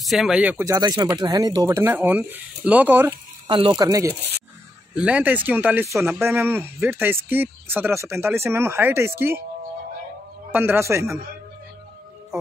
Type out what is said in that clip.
Same वही है, कुछ ज़्यादा इसमें बटन है नहीं, दो बटन है, ऑन लॉक और अनलॉक करने के। लेंथ है इसकी 3990 mm, विड्थ है इसकी 1745 mm, हाइट है इसकी 1500 mm।